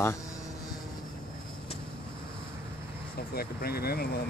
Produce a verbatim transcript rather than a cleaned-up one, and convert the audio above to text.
Huh? Hopefully I can bring it in a little.